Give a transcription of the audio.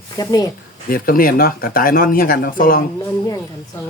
กับเนตร เนตรกับเนตรเนาะกระต่ายนอนเฮียงกันเนาะสลอง นอนเฮียงกันสอง